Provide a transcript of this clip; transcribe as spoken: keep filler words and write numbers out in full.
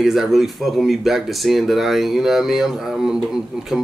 Niggas that really fuck with me back to seeing that I ain't, you know what I mean? I'm, I'm, I'm, I'm coming.